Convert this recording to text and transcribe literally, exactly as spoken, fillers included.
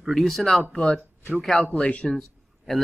Produce an output through calculations, and